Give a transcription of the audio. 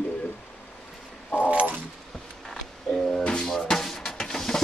And my.